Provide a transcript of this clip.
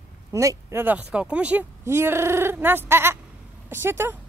Nee, dat dacht ik al. Kom eens hier. Hier naast. Zitten.